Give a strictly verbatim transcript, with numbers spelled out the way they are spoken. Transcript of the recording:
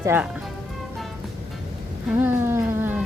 จะ อ่า